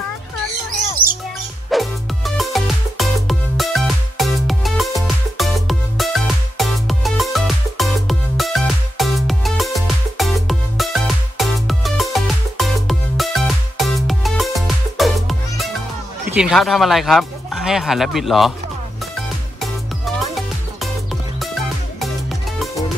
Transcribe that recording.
พี่กินครับทำอะไรครับ ให้อาหารแรบบิทเหรอ?